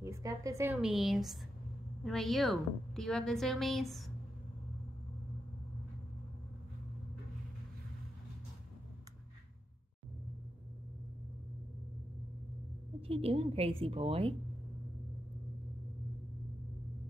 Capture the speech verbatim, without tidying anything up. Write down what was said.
He's got the zoomies. What about you? Do you have the zoomies? What you doing, crazy boy?